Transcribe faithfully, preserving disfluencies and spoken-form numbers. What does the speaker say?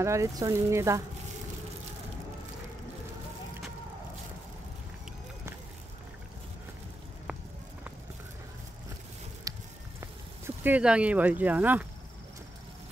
아라리촌입니다. 축제장이 멀지 않아.